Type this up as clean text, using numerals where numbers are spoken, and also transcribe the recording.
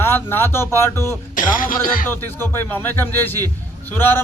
నాతో పాటు గ్రామ ప్రజలతో తీసుకుపోయి మమేకం చేసి సూరారం.